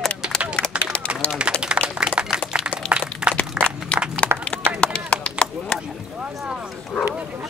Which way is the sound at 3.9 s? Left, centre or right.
Centre.